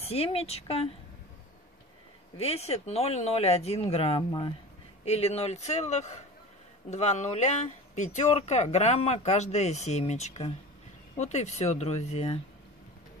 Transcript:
Семечко весит 0,01 грамма или 0,205 грамма каждое семечко. Вот и все, друзья.